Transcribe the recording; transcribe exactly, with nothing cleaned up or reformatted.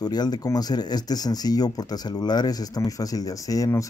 Tutorial de cómo hacer este sencillo portacelulares. Está muy fácil de hacer, no se